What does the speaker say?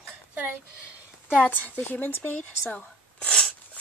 That the humans made, so.